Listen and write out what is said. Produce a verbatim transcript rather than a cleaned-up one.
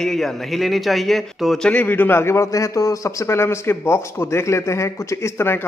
या नहीं लेनी चाहिए। तो चलिए वीडियो में आगे बढ़ते हैं। तो सबसे पहले हम इसके बॉक्स को देख लेते हैं। कुछ इस तरह का।